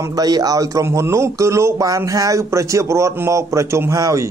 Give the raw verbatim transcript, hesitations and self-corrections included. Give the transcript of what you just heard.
ដីឲ្យក្រុមហ៊ុននោះ គឺលោកបានហៅប្រជាពលរដ្ឋមកប្រជុំហើយ។